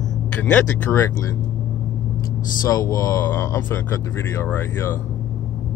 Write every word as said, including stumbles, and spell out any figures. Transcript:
Connected correctly. So uh, I'm finna cut the video right here.